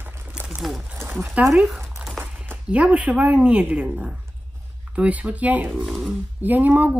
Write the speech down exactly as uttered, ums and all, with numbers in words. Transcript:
Вот. Во-вторых, я вышиваю медленно. То есть вот я, я не могу.